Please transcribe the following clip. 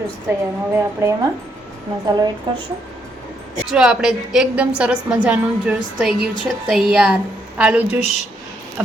Juice તૈયાર. હવે આપણે એમાં મસાલો એડ કરશું. જો, આપણે એકદમ સરસ મજાનું જ્યુસ થઈ ગયું છે તૈયાર, આલુ જ્યુસ.